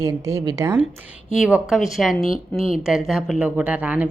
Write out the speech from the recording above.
అంటే బిడ్డ, ఈ ఒక్క విషయాన్ని నీ దరిదాపుల్లో కూడా రాని.